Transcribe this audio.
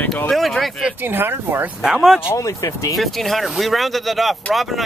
They only drank 1,500 worth. How much? Only 15. 1,500. We rounded that off. Rob and I.